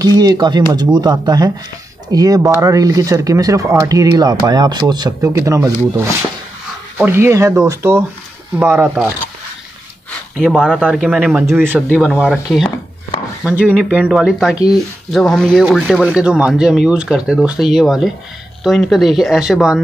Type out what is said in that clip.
कि ये काफ़ी मजबूत आता है। ये 12 रील की चरखी में सिर्फ 8 ही रील आ पाया, आप सोच सकते हो कितना मजबूत होगा। और ये है दोस्तों 12 तार। ये 12 तार की मैंने मंजू हुई सद्दी बनवा रखी है, मंजू इन्हीं पेंट वाली, ताकि जब हम ये उल्टे बल के जो मांझे हम यूज़ करते हैं दोस्तों ये वाले, तो इन पे देखिए ऐसे बांध।